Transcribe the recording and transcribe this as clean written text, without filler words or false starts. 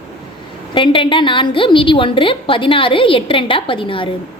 ரெண்டு ரெண்டா நான்கு, மீதி ஒன்று, 16. எட்டு ரெண்டா 16.